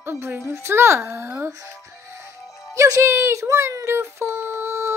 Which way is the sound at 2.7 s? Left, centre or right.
Right.